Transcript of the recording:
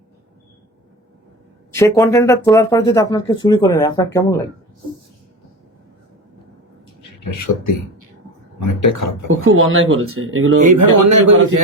সেই কন্টেন্টটা তোলার পরে যদি আপনাকে চুরি করে নেয়, আপনার কেমন লাগবে? সেটা সত্যি অনেকটাই খারাপ ব্যাপার। ও খুব অন্যায় করেছে এগুলো। এইভাবে অন্যায় করেছে।